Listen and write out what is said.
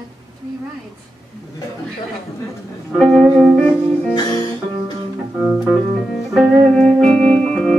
Three rides.